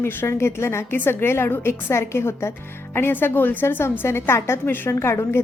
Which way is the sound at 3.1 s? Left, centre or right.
Left.